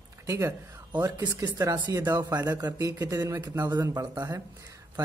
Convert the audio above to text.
ठीक है, और किस किस तरह से ये दवा फ़ायदा करती है, कितने दिन में कितना वज़न बढ़ता है।